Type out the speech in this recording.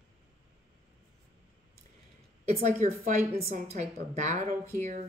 It's like you're fighting some type of battle here.